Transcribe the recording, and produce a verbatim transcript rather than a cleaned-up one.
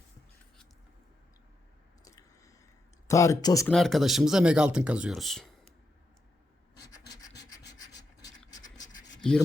Tarık Coşkun arkadaşımıza mega altın kazıyoruz.